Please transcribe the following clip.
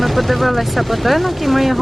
Ми подивилися будинок і ми його.